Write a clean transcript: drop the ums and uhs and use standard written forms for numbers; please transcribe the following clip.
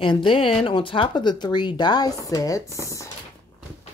And then on top of the 3 die sets,